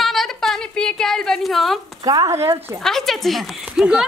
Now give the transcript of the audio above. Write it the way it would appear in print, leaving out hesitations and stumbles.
ना तो पानी पिए के आइल बनी हम। का रे? आई चाची।